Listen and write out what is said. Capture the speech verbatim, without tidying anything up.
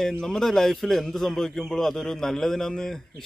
നമ്മുടെ ലൈഫിൽ എന്ത് സംഭവിക്കുമ്പോഴും അതൊരു നല്ലതിനാന്ന്.